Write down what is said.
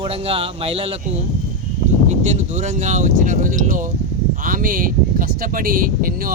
కూడా మహిళలకు విద్యను దూరంగా వచ్చిన రోజుల్లో ఆమె కష్టపడి ఎన్నో.